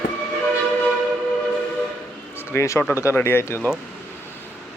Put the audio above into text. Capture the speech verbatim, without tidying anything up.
Screenshot എടുക്കാൻ ready ആയിട്ടിരുന്നോ.